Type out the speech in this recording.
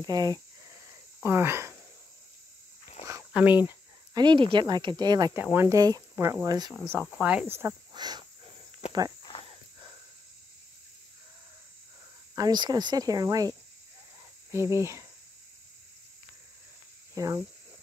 Bay. Or, I mean, I need to get like a day like that one day where it was all quiet and stuff. But I'm just going to sit here and wait. Maybe, you know,